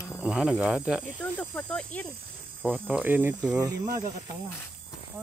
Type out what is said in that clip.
Mana nggak ada. Itu untuk fotoin. Fotoin itu. 5 agak ke tengah.